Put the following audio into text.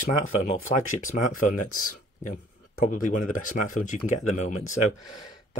Smartphone or flagship smartphone that's, you know, probably one of the best smartphones you can get at the moment. So.